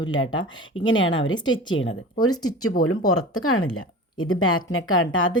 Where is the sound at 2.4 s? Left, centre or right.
Left.